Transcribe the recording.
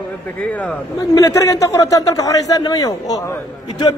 Militariga inta qorataan dalka xoraysaan, niman yahow, oo Etoobiya.